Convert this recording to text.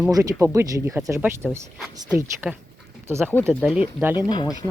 Можуть і побить же їх, а це ж, бачите, ось стрічка. То заходити далі, далі не можна.